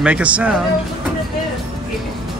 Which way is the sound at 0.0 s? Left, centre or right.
Centre.